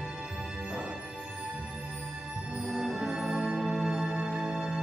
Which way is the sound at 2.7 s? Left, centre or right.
Centre.